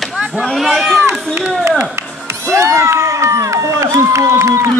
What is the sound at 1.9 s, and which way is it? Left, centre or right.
Music, right.